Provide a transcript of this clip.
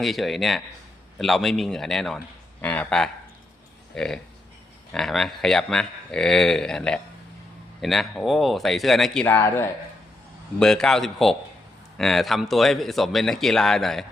เฉยๆเนี่ย เราไม่มีเหงื่อแน่นอน ไป เออ มาขยับมา เออนั่นแหละ เห็นนะ โอ้ ใส่เสื้อนักกีฬาด้วย เบอร์ 96ทำตัวให้สมเป็นนักกีฬาหน่อย